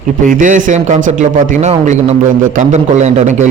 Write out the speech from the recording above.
இப்போ இதே சேம் கான்செப்டில் பார்த்தீங்கன்னா உங்களுக்கு நம்ம இந்த கந்தன் கொல்லை என்ற இடம்.